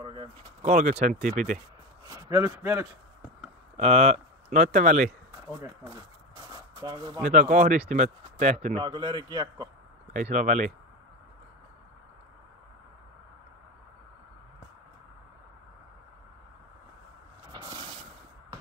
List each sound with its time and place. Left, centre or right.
0.0 s speech: right
2.0 s a man's voice: centre
3.7 s speech: right
5.6 s speech: centre
6.5 s a sound: centre
7.2 s speech: right; by 9.7 s centre
10.1 s speech: right
17.5 s a sound: centre